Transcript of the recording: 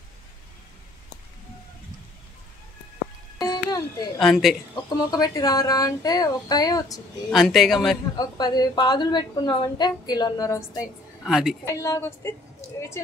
అంతే. అంతే. ఒక్క మొక్క పెట్టి రారా అంటే ఒక్కయే వచ్చింది. అంతేగా మరి. ఒక 10 పాదులు పెట్టుకున్నామంటే కిలోన్నర వస్తాయి. అది ఇలాగొస్తే.